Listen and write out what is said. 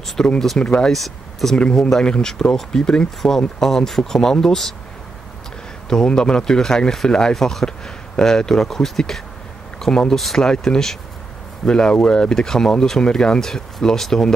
Es darum, dass man weiss, dass man dem Hund eigentlich eine Sprache beibringt anhand von Kommandos. Der Hund aber natürlich eigentlich viel einfacher durch Akustikkommandos zu leiten ist, weil auch bei den Kommandos, die wir geben, lässt der Hund.